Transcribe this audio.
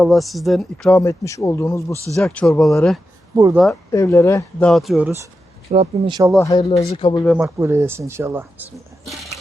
Sizlerin ikram etmiş olduğunuz bu sıcak çorbaları burada evlere dağıtıyoruz. Rabbim inşallah hayırlarınızı kabul ve makbul eylesin inşallah. Bismillah.